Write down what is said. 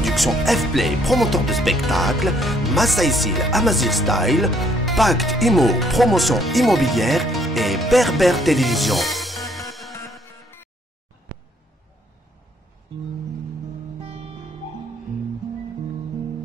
Production F-Play, promoteur de spectacle, Massaïsil Amazigh Style, Pacte Imo, promotion immobilière et Berber Télévision.